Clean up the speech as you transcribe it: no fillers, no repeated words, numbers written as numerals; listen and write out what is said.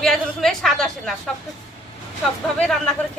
পেঁয়াজ রসুনের স্বাদ আসে না, সবভাবে রান্না করে।